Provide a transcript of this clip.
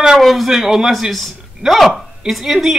Out of thing unless it's... No! It's in the